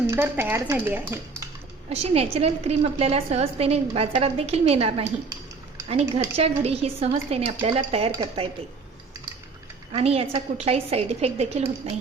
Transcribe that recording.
सुंदर तयार झाली आहे. अशी नॅचरल क्रीम आपल्याला सहजतेने बाजारात देखील मिळणार नाही आणि घरच्या घरी ही सहजतेने आपल्याला तयार करता येते आणि याचा कुठलाही साईड इफेक्ट देखील होत नाही.